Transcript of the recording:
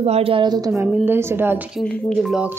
बाहर जा रहा था तो मैं भी अंदर से डाल चुकी हूँ क्योंकि मुझे व्लॉग।